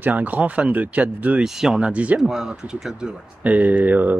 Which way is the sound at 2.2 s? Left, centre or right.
Centre.